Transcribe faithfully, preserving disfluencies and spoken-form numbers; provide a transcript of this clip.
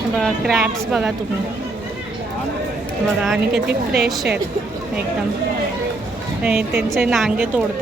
बघा, क्रॅब्स बघा तुम्ही बघा आणि किती फ्रेश आहेत एकदम. हे त्यांचे नांगे तोडतात.